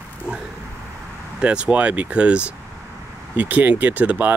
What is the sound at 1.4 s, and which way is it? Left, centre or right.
Speech, centre.